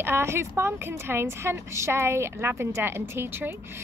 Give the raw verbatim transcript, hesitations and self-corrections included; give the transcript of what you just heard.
Uh, hoof balm contains hemp, shea, lavender and tea tree.